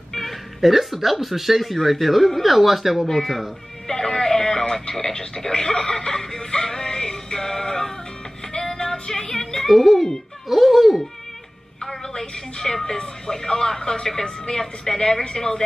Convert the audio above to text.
Hey, that was some Shacey right there. We gotta watch that one more time. Better and We've grown like 2 inches together. Ooh, ooh. Our relationship is like a lot closer because we have to spend every single day.